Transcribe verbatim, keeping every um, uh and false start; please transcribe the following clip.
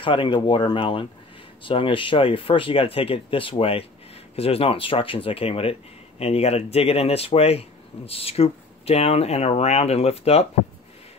Cutting the watermelon. So I'm gonna show you. First you gotta take it this way, because there's no instructions that came with it. And you gotta dig it in this way and scoop down and around and lift up.